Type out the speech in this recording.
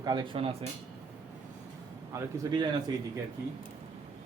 Collection আছে, আরো কিছু ডিজাইন আছে এইদিকে আর কি।